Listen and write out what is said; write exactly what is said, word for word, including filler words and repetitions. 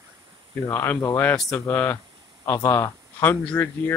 You know, I'm the last of a of a hundred year.